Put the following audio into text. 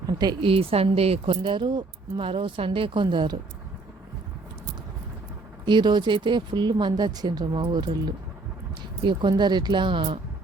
అంటే ఈ సండే కొందరు, మరో సండే కొందరు. ఈరోజైతే ఫుల్ మంది వచ్చిండ్రు మా ఊరోళ్ళు. ఇక కొందరు ఇట్లా.